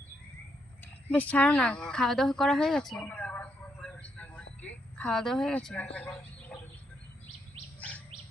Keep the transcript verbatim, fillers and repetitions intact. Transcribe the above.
বেশ, ছাড়ো না, খাওয়া দাওয়া করা হয়ে গেছে? খাওয়া দাওয়া হয়ে গেছে?